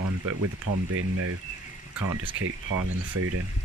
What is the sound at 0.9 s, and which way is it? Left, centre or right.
Speech, right.